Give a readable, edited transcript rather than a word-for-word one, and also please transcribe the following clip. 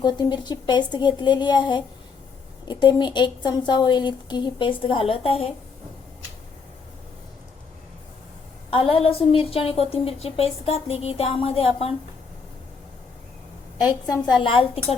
कोथिंबीरची paste घेतलेली आहे. इथे मी 1 चमचा होईल इतकी ही पेस्ट घालत आहे. आलं, लसूण, मिरची आणि कोथिंबीरची पेस्ट घातली की त्यामध्ये आपण 1 चमचा लाल तिखट.